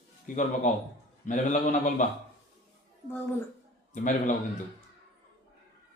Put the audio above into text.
কি করবো কও? মেরে ফেলাবো না বলবা? বলবো না। মেরে ফেলাবো কিন্তু।